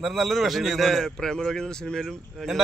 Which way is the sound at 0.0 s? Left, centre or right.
Centre.